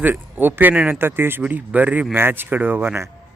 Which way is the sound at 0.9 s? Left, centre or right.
Right.